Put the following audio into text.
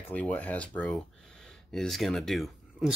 What Hasbro is gonna do.